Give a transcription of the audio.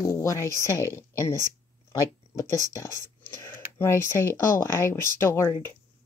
What I say in this, like with this stuff, where I say, oh, I restored.